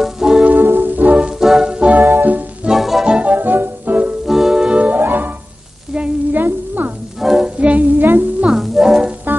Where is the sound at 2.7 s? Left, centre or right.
Centre.